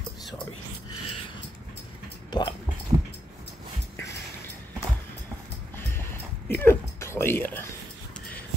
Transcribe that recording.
Sorry. But you're a player.